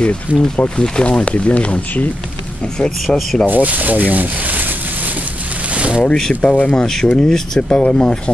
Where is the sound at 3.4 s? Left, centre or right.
Right.